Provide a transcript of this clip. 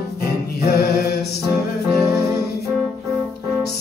In yesterday.